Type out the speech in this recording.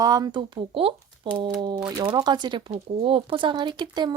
명함도 보고 뭐 여러 가지를 보고 포장을 했기 때문에.